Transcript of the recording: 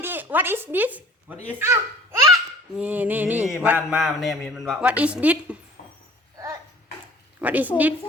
What is this? What is นี่ นี่ นี่ บ้านมา มันแนมเห็นมันว่า What is this? What is this?